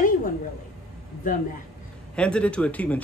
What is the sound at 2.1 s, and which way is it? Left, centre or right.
Speech, centre.